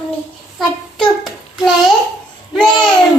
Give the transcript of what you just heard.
Play.